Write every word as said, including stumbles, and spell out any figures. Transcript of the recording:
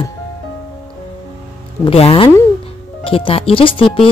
Kemudian kita iris tipis.